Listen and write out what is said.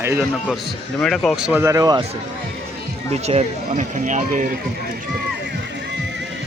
এই জন্য করছে। যেমন এটা কক্সবাজারেও আছে, বিচের অনেকখানি আগে এরকম জিনিসপত্র।